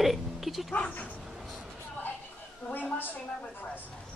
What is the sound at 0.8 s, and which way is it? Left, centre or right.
Speech, left.